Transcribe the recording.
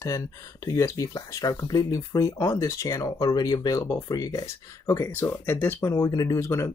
10 to USB flash drive completely free on this channel, already available for you guys. Okay, so at this point what we're going to do is going to